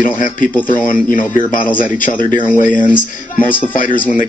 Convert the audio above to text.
You don't have people throwing, beer bottles at each other during weigh-ins. Most of the fighters, when they